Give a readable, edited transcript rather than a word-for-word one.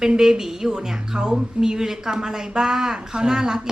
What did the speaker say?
เป็น baby อยู่เนี่ยเขามีวีรกรรมอะไรบ้างเขาน่ารัก